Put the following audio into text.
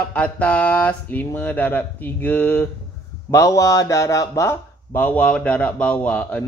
Atas 5 darab 3, bawah darab bawah darab bawah.